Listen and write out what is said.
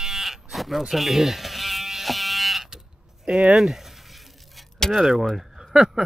Something else under here. And another one.